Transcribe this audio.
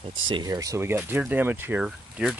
Let's see here. So we got deer damage here, deer